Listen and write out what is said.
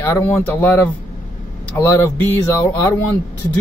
I don't want a lot of bees. I don't want to do.